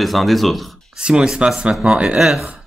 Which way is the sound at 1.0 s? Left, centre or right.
Centre.